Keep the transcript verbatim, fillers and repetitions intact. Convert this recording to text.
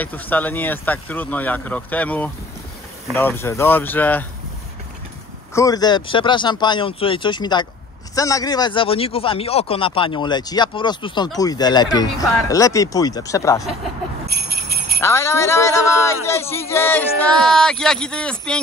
Tu wcale nie jest tak trudno jak rok temu. Dobrze, dobrze. Kurde, przepraszam panią, tutaj coś mi tak... Chcę nagrywać zawodników, a mi oko na panią leci. Ja po prostu stąd pójdę lepiej. Lepiej pójdę, przepraszam. Dawaj, dawaj, dawaj, dawaj, idziesz, idziesz, tak, jaki to jest piękny.